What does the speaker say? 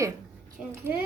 Çünkü.